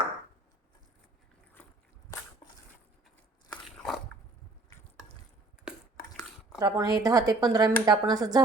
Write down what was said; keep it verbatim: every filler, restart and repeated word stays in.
तर आपण हे दहा ते पंधरा मिनटं आपण असं.